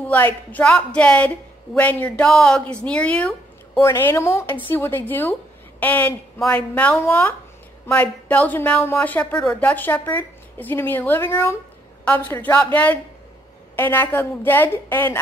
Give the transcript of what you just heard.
Like, drop dead when your dog is near you or an animal and see what they do. And my Malinois, my Belgian Malinois Shepherd or Dutch Shepherd is going to be in the living room. I'm just going to drop dead and act like I'm dead, and